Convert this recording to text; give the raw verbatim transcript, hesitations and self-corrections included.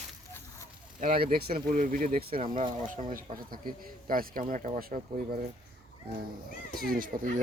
এর আগে দেখছেন, পূর্বের ভিডিও দেখছেন, আমরা অসহায় মানুষের পাশে থাকি। তো আজকে আমরা একটা অসহায় পরিবারের আহ, কিছু জিনিসপত্র দিয়ে।